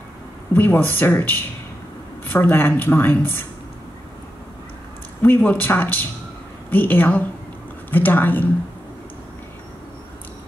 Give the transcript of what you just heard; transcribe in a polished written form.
We will search for landmines. We will touch the ill, the dying.